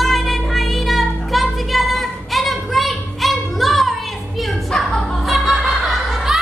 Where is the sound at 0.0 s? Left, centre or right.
Centre.